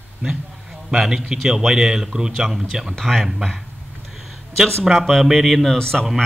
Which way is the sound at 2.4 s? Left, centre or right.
Centre.